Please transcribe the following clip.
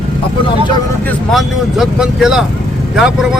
आपण आमच्या विनंतीस मान देऊन जत बंद केला. त्याप्रमाणे.